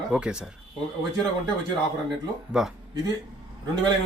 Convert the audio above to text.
Okay sir. ఒక చీర కొంటే ఒక చీర ఆఫర్ అన్నట్లు. ఇది 2800.